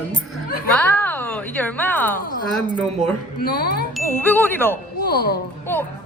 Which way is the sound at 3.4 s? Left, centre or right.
Left.